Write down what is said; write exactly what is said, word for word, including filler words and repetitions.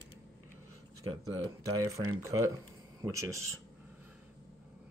It's got the diaphragm cut, which is